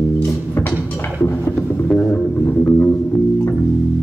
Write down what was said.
(no speech)